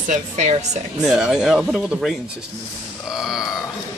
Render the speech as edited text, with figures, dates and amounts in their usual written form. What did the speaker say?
A fair 6. Yeah, I wonder what the rating system is.